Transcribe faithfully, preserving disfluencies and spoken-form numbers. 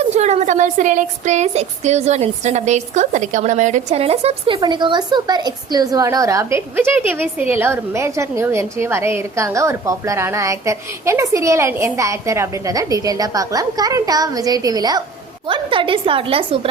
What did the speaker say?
நம்ம Tamil serial express exclusive and instant அப்டேட்ஸ்க்கு மறக்காம நம்ம யூடியூப் சேனலை சப்ஸ்கிரைப் பண்ணிக்கோங்க. சூப்பர் எக்ஸ்க்ளூசிவான ஒரு அப்டேட். விஜய் டிவி சீரியலில் ஒரு major new entry வர இருக்காங்க ஒரு பாப்புலரான ஆக்டர். என்ன சீரியல் அண்ட் எந்த ஆக்டர் அப்படின்றத டீட்டெயிலாக பார்க்கலாம். கரண்டாக விஜய் டிவியில் ஒன் தேர்ட்டி ஸ்லாட்ல சூப்பராக.